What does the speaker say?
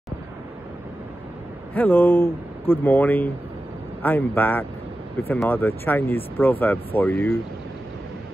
Hello, good morning. I'm back with another Chinese proverb for you.